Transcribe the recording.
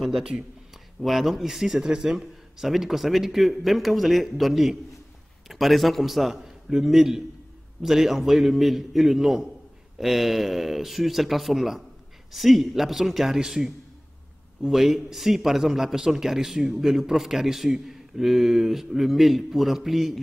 Candidature. Voilà, donc ici c'est très simple. Ça veut dire quoi? Ça veut dire que même quand vous allez donner, par exemple comme ça, le mail, vous allez envoyer le mail et le nom sur cette plateforme-là. Si la personne qui a reçu, vous voyez, si par exemple la personne qui a reçu ou bien le prof qui a reçu le mail pour remplir.